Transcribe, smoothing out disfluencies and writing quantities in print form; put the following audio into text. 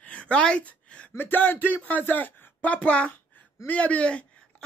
Right? Me turn to him and say, Papa, maybe.